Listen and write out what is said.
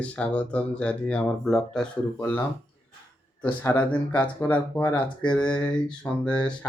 স্বাগতম জানিয়ে আমার ব্লগটা শুরু করলাম। তো সারাদিন কাজ করার পর আজকের এই সন্ধ্যায়।